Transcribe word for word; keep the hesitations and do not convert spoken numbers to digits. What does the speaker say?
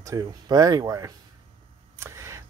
Too. But anyway,